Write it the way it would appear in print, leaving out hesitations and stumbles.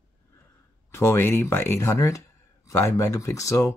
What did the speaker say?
1280 by 800, 5 megapixel.